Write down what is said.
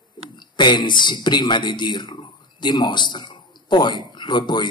Pensi prima di dirlo, dimostralo, poi lo puoi.